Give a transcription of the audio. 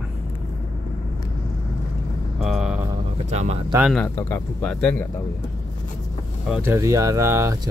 Kecamatan atau kabupaten nggak tahu ya. Kalau dari arah